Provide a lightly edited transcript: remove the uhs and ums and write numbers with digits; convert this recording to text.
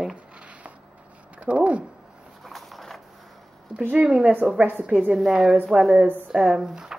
Cool. I'm presuming there's sort of recipes in there as well as